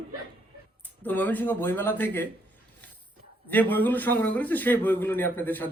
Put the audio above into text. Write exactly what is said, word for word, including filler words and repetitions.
তো ময়মনসিংহ বইমেলা থেকে যে বইগুলো সংগ্রহ করেছি সেই বইগুলো নিয়ে আপনাদের সাথে।